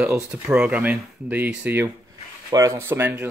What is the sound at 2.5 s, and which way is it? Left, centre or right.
Speech, right.